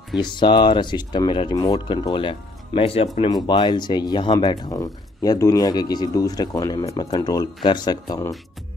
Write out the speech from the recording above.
ये सारा सिस्टम मेरा रिमोट कंट्रोल है। मैं इसे अपने मोबाइल से यहाँ बैठा हूँ या दुनिया के किसी दूसरे कोने में मैं कंट्रोल कर सकता हूँ।